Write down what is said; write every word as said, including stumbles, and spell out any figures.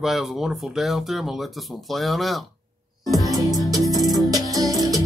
Everybody has a wonderful day out there. I'm gonna let this one play on out.